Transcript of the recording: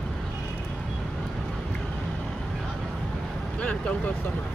Ọ na-achọ customer.